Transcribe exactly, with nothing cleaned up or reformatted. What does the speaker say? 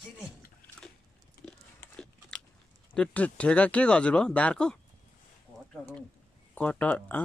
त्यो ठेका के को हजुर भयो? दारको कटर।